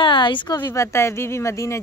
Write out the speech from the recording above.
इसको भी पता है बीबी मदीने।